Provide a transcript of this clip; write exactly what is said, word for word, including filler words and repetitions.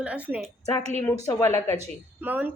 असणे. झाकली मूठ सव्वा लाखाची. मौन.